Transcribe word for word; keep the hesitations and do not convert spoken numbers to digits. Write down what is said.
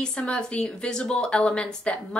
Some of the visible elements that might